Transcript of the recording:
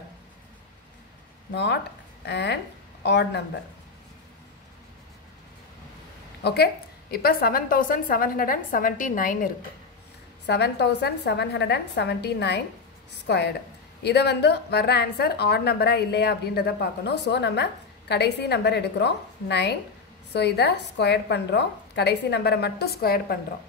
Not an odd number. Okay, இப்போ 7779 இருக்கு. 7779 squared. இதை வந்து வர்ற ஆன்சர் ஆட் நம்பரா இல்லையா அப்படின்றத பார்க்கணும். ஸோ நம்ம கடைசி நம்பர் எடுக்கிறோம் 9. ஸோ இதை ஸ்கொயர் பண்ணுறோம், கடைசி நம்பரை மட்டும் ஸ்கொயர் பண்ணுறோம்.